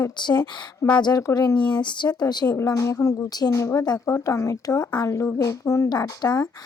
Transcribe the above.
হচ্ছে বাজার করে নিয়ে এসছে, তো সেগুলো আমি এখন গুছিয়ে নেব। দেখো টমেটো, আলু, বেগুন, ডাঁটা।